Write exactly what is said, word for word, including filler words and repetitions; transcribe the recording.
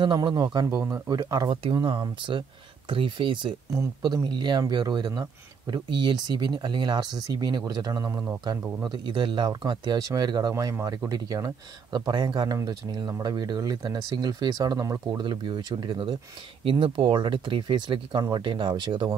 ഇന്ന് നമ്മൾ നോക്കാൻ പോകുന്നത് ഒരു അറുപത്തിമൂന്ന് arms three phase മുപ്പത് മില്ലി ആംബിയർ വരുന്ന ഒരു E L C ബിനെ അല്ലെങ്കിൽ R C C ബിനെ കുറിച്ചിട്ടാണ് നമ്മൾ നോക്കാൻ പോകുന്നത്. ഇത് എല്ലാവർക്കും അത്യാവശ്യമായ ഒരു ഘടകമായി മാറിക്കൊണ്ടിരിക്കുകയാണ്. അത് പറയാൻ കാരണം എന്താ വെച്ചിട്ടുണ്ടെങ്കിൽ നമ്മുടെ വീടുകളിൽ തന്നെ സിംഗിൾ ഫേസാണ് നമ്മൾ കൂടുതൽ ഉപയോഗിച്ചുകൊണ്ടിരുന്നത്. ഇന്നിപ്പോൾ ഓൾറെഡി ത്രീ ഫേസിലേക്ക് കൺവേർട്ട് ചെയ്യേണ്ട ആവശ്യകത വന്നു.